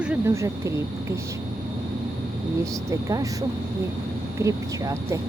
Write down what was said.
Дуже-дуже кріпкий. Їсти кашу і кріпчати.